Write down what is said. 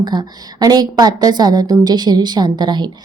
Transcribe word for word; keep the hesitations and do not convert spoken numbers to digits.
खा आणि एक पातळ चादर, तुमचे शरीर शांत राहील.